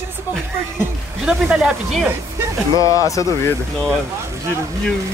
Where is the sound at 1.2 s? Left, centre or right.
Centre.